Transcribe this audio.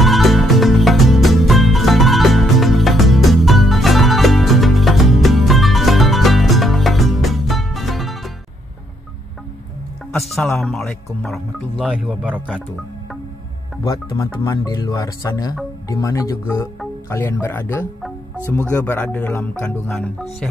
Assalamualaikum warahmatullahi wabarakatuh. Buat teman-teman di luar sana, di mana juga kalian berada, semoga berada dalam kandungan sehat.